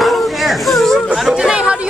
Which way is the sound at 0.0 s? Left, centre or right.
Centre.